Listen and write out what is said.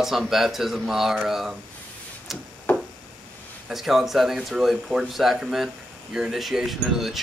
Thoughts on baptism are, as Kellen said, I think it's a really important sacrament. Your initiation into the